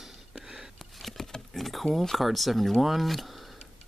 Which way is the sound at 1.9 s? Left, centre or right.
Centre.